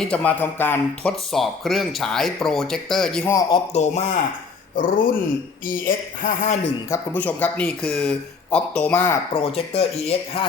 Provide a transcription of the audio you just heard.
จะมาทำการทดสอบเครื่องฉายโปรเจคเตอร์ยี่ห้อ Optoma รุ่น EX 551ครับคุณผู้ชมครับนี่คือ Optoma Projector EX